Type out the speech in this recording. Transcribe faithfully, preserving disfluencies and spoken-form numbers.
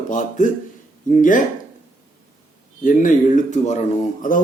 பார்த்து இங்கே என்ன எழுத்து வரணும், அதாவது.